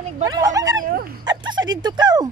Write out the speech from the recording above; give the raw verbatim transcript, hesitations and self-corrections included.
Ato sa didto ka.